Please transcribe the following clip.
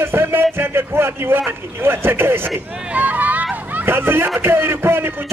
Sema eti angekuwa diwani, niwachekeshe. Kazi yake ilikuwa ni.